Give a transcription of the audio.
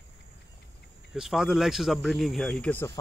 His father likes his upbringing here. He gets the